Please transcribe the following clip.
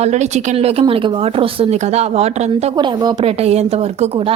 Already చికెన్లోకి మనకి water వస్తుంది కదా, ఆ వాటర్ అంతా కూడా ఎవాపరేట్ అయ్యేంత వరకు కూడా.